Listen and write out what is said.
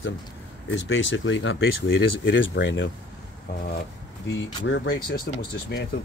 Is basically, not basically, it is brand new. The rear brake system was dismantled.